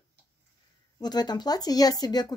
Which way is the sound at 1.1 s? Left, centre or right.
Left.